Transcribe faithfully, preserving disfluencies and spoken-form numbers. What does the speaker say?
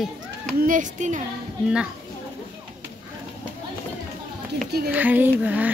नेस्ती ना। ना। कितकी। अरे बा।